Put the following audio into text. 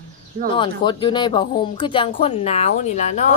นอนขดอยู่ในผ้าห่มคือจั่งคนหนาวนี่ล่ะเนาะ